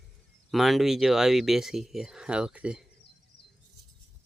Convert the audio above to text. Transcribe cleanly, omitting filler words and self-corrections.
માંડવી જો આવી બેસી છે આ વખતે.